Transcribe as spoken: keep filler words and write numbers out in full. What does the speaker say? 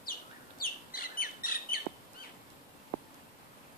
(no speech)